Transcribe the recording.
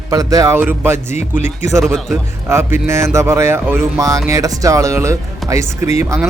ഇപ്പോഴത്തെ ആ ഒരു ബജി, കുലുക്കി സർബത്ത്, പിന്നെ എന്താ പറയുക, ഒരു മാങ്ങയുടെ സ്റ്റാളുകൾ, ഐസ്ക്രീം, അങ്ങനെ.